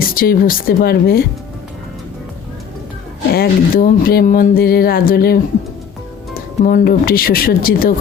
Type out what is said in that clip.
নিশ্চয়ই বুঝতে পারবে। একদম প্রেম মন্দিরের আদলে মণ্ডপটি সুসজ্জিত।